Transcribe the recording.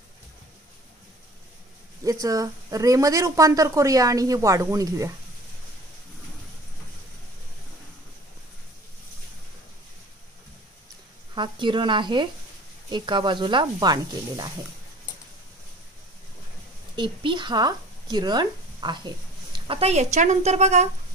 याचं रेमध्ये रूपांतर करूया आणि हे वाढवून घेऊया. हा किरण आहे, एका बाजूला बाण केलेला आहे. AP हा किरण आहे. आता याच्यानंतर बघा.